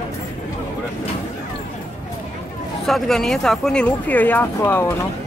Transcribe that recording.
Sad ga nije tako ni lupio jako, a ono.